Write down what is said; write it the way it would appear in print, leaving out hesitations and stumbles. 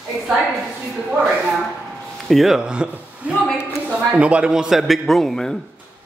Excited to sweep the floor right now. Yeah. You don't make me so mad. Nobody wants that big broom, man.